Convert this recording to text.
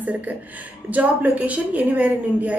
இருக்கு. Job location anywhere in India.